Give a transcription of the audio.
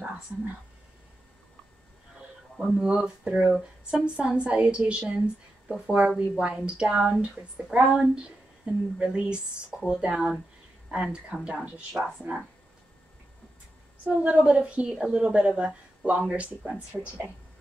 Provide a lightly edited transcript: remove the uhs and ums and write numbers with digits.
Asana. We'll move through some sun salutations before we wind down towards the ground and release, cool down, and come down to Shavasana. So a little bit of heat, a little bit of a longer sequence for today.